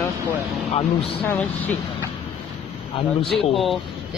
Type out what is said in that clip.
Anus. Not even shit. Anus hole.